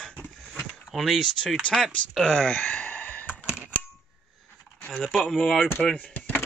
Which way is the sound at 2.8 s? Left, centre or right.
Left.